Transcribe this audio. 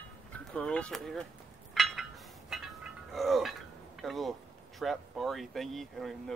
Some curls right here. Oh, got a little trap bar thingy. I don't even know.